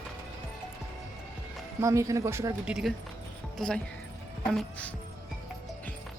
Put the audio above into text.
মামি এখানে বসে তার গুড্ডি দিকে তো যাই আমি।